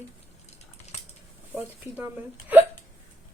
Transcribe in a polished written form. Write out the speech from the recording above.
Podpinamy.